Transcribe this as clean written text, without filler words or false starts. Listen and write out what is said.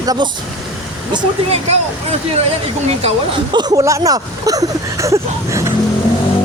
Tapos, Mabuti nga ikaw, ang nasira yan, igong ikaw, wala. Wala na.